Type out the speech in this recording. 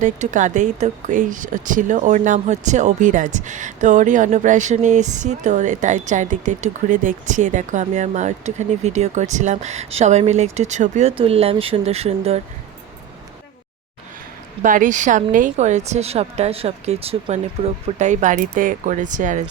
একটু কাঁদেই তো এই ছিল। ওর নাম হচ্ছে অভিরাজ। তো ওরই অন্নপ্রাশনে এসেছি, তো তাই চারিদিকটা একটু ঘুরে দেখছি। দেখো আমি আর মা একটুখানি ভিডিও করছিলাম, সবাই মিলে একটু ছবিও তুললাম সুন্দর সুন্দর। বাড়ির সামনেই করেছে সবটা, সব কিছু মানে পুরোটাই বাড়িতে করেছে। আর।